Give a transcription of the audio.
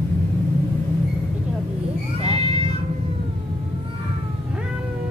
Dia juga bisa.